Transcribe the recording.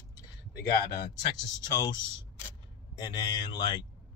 They got Texas toast, and then like